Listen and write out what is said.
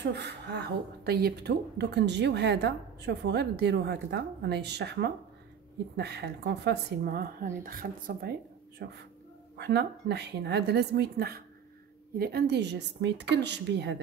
شوف ها هو طيبته. دوك نجيو هذا، شوفوا غير ديروا هكذا، أنا الشحمه يتنحى لكم facilement. راني دخلت صبعي، شوف وحنا نحينا هذا لازم يتنحى، il est indigeste، ما يتكلش بيه هذا.